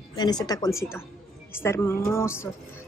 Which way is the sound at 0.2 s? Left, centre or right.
Centre.